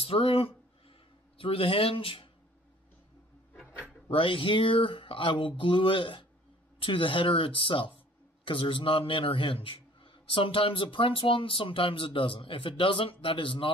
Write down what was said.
Through the hinge. Right here, I will glue it to the header itself because there's not an inner hinge. Sometimes it prints one, sometimes it doesn't. If it doesn't, that is not